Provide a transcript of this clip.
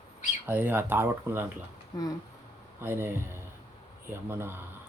అది ఆ తాడు పట్టుకున్న దాంట్లో ఆయన ఇక మన.